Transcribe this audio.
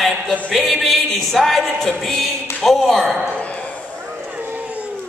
The baby decided to be born.